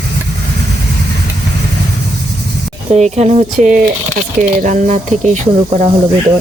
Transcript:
তো এখানে হচ্ছে আজকে রান্না থেকেই শুরু করা হলো ভিডিও।